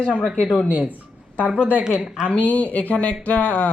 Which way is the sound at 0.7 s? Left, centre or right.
Right.